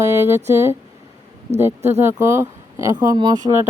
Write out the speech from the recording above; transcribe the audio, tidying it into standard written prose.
হয়ে গেছে, দেখতে থাকো। এখন মশলাটা।